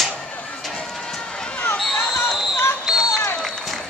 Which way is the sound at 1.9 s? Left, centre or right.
Left.